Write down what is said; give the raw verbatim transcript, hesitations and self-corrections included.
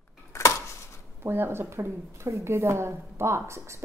Boy, that was a pretty, pretty good uh, box.